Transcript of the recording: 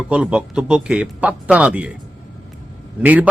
সকল বক্তব্যকে পাত্তা না দিয়ে।